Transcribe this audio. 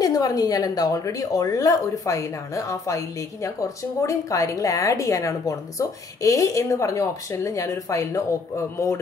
എന്ന് പറഞ്ഞു കഴിഞ്ഞാൽ എന്താ, ഓൾറെഡി ഉള്ള ഒരു ഫയലാണ്. ആ ഫയലിലേക്ക് ഞാൻ കുറച്ചും കൂടിയും കാര്യങ്ങൾ ആഡ് ചെയ്യാനാണ് പോണത്. സോ എ എന്ന് പറഞ്ഞ ഓപ്ഷനിൽ ഞാനൊരു ഫയലിന് മോഡ്.